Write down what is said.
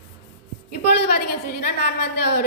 இப்பொழுது பார்த்தீங்கன்னு சொன்னா நான் வந்து ஒரு